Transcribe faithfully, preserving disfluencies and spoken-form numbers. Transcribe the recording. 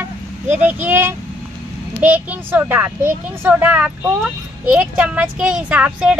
ये देखिए baking soda, baking soda आपको एक चम्मच के हिसाब से।